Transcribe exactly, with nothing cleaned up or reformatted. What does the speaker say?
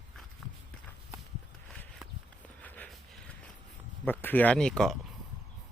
บักเขือนี่ก็